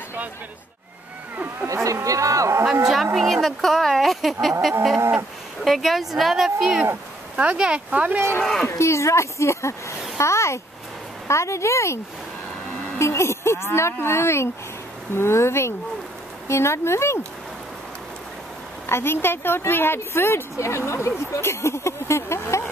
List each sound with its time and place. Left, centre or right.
1.7 s speech: right
3.2 s speech: centre; by 8.2 s right
8.6 s speech: left
10.1 s a sound: left
11.2 s speech: left
13.0 s speech: left
18.9 s speech: left